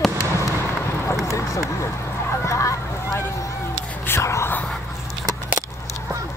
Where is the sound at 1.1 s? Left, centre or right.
Left.